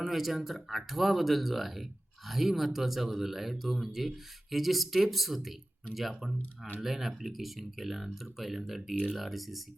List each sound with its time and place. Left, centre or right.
0.0 s speech: centre